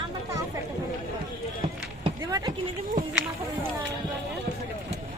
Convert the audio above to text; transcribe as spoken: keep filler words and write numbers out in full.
আমার তো আছে একটা। দেবাটা কিনে দেবো, ওই যে মাথা।